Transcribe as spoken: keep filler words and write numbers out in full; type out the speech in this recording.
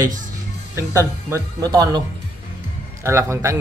Tinh tinh mới mới ton luôn. Đây là phần tản.